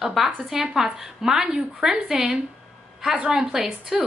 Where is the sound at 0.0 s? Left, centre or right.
Centre.